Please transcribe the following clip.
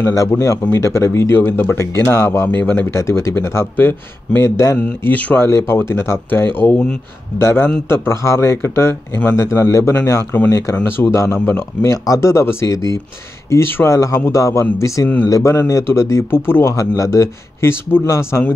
ලැබුණේ. අප මීට පෙර වීඩියෝවෙන් ඔබට ගෙන ආවා මේ වන විට ඇතිව තිබෙන තත්ත්වය. මේ දැන් ඊශ්‍රායලයේ පවතින තත්ත්වයයි. ඔවුන් දැවැන්ත ප්‍රහාරයකට එහෙමත් නැත්නම් ලෙබනනය ආක්‍රමණය කරන්න සූදානම් වෙනවා. මේ අද දවසේදී ඊශ්‍රායල හමුදාවන් විසින් ලෙබනනය තුලදී පුපුරුවා හරින ලද හිස්බුල්ලා.